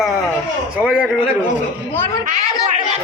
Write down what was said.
সবাইকে একটা করে তুলে।